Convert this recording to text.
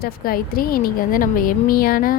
Stuff Gayatri. இன்றைக்கி வந்து நம்ம எம்மியான